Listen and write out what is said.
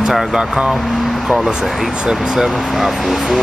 Tires.com. Call us at 877-544.